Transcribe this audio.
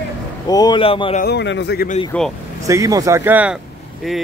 Hola Maradona, no sé qué me dijo. Seguimos acá.